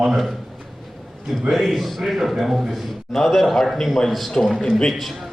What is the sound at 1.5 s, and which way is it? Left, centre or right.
A man's voice, centre.